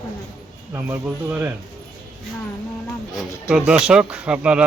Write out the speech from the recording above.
Number বলতে পারেন? না, না। তো দর্শক, আপনারা।